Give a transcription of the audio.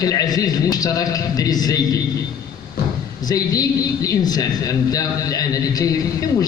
العزيز المشترك دريس زيدي. زيدي الإنسان، نبدا الآن لكي.